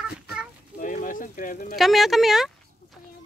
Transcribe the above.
Come here, come here.